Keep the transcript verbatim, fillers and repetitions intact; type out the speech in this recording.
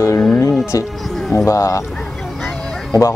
L'unité. On va, on va.